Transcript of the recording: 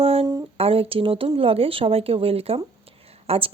আরও একটি নতুন ব্লগে সবাইকে welcome. আজকে।